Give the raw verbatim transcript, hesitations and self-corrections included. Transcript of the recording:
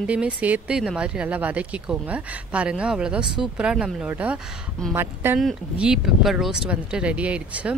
ரெண்டையுமே சேர்த்து இந்த மாதிரி நல்லா வதக்கிக்கோங்க. பாருங்கள், அவ்வளோதான், சூப்பராக நம்மளோட mutton key pepper roast வந்துட்டு ரெடி ஆயிடுச்சு.